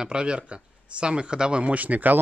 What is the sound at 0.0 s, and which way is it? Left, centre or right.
Speech, right.